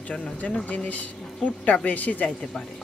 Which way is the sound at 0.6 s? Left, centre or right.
Left.